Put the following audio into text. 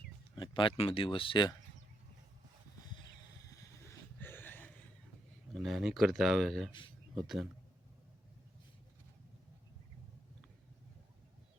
આજ પાંચમો દિવસ છે અને નીકળતા આવે છે વતન.